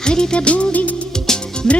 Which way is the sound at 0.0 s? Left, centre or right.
Centre.